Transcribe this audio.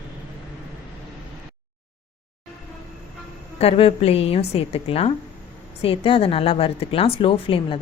கருவேப்பிலையையும் சேர்த்துக்கலாம். சேர்த்து அதை நல்லா வறுத்துக்கலாம். ஸ்லோ ஃப்ளேமில்.